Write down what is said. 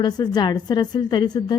थोडंसं जाडसर असेल तरीसुद्धा.